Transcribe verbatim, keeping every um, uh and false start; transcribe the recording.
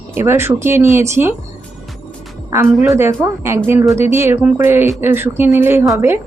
এবার শুকিয়ে নিয়েছি আমগুলো। দেখো, একদিন রোদে দিয়ে এরকম করে শুকিয়ে নিলেই হবে।